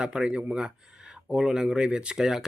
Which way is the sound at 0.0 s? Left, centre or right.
Centre.